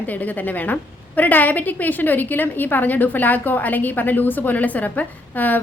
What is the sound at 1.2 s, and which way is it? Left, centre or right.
A woman's voice, left.